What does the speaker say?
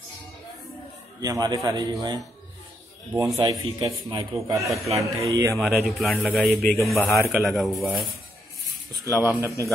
ये हमारे सारे जो हैं bonsai ficus microcarpa plant है। ये हमारा जो प्लांट लगा है ये बेगम बहार का लगा हुआ है। उसके अलावा हमने अपने